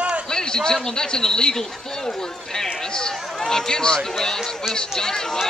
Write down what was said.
Ladies and gentlemen, that's an illegal forward pass against the West Johnson.